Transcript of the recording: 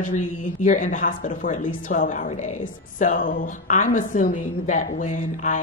You're in the hospital for at least 12-hour days. So I'm assuming that when I